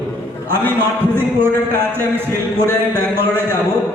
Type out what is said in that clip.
আমি north facing product আছে, আমি সেল করে আমি ব্যাঙ্গালোরে যাব।